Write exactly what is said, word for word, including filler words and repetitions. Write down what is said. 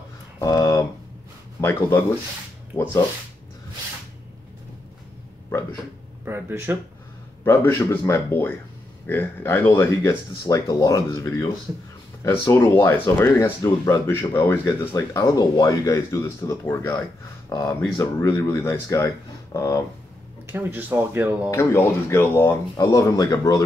Um, Michael Douglas, what's up? Brad Bishop. Brad Bishop. Brad Bishop is my boy. Yeah, I know that he gets disliked a lot on his videos, and so do I. So if anything has to do with Brad Bishop, I always get disliked. I don't know why you guys do this to the poor guy. Um, he's a really, really nice guy. Um, Can't we just all get along? Can we all just get along? I love him like a brother.